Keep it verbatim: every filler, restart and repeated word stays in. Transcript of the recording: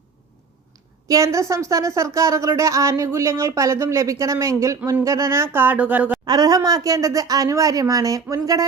കേന്ദ്ര സംസ്ഥാന സർക്കാരുകളുടെ ആനുകൂല്യങ്ങൾ പലതും ലഭിക്കണമെങ്കിൽ മുൻഗണനാ കാർഡുകൾ അർഹമാക്കേണ്ടത് അനിവാര്യമാണ്. മുൻഗണന.